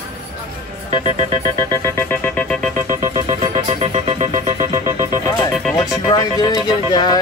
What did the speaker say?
All right, Biloxi Ryan, get it, guys.